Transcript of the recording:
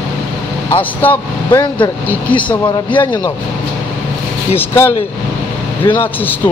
Остап Бендер и Киса Воробьянинов искали 12 стульев.